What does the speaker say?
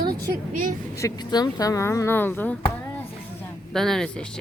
Bunu çık bir. Çıktım, tamam, ne oldu? Bana ne seçeceğim? Danone seçecek.